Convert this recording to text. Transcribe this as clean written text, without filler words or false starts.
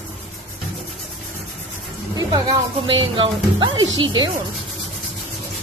People are going to come in and go, what is she doing?